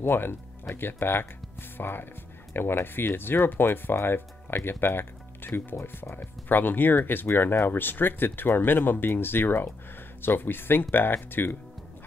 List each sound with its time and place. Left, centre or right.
0.0 s speech: left